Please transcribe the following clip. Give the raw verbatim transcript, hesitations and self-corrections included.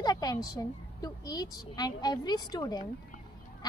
Attention to each and every student.